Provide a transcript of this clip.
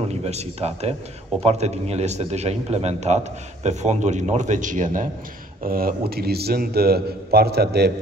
Universitate. O parte din ele este deja implementat pe fonduri norvegiene, utilizând partea de